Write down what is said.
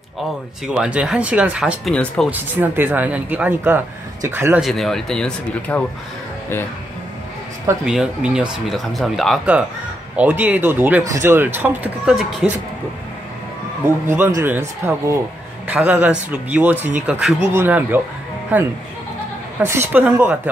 지금 완전히 1시간 40분 연습하고 지친 상태에서 하니까 지금 갈라지네요. 일단 연습 이렇게 하고, 예. 스파트 미니였습니다. 감사합니다. 아까 어디에도 노래 구절 처음부터 끝까지 계속 무반주로 연습하고 다가갈수록 미워지니까 그 부분을 한 수십 번 한 것 같아요.